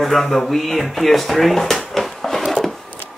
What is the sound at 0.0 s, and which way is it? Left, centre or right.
Speech, centre.